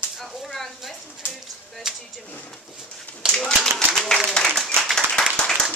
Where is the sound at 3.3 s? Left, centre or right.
Centre.